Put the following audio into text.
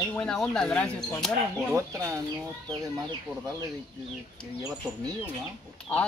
Ahí buena onda, gracias por vernos. Por otra, no está de más recordarle de que lleva tornillos, ¿va? Ah,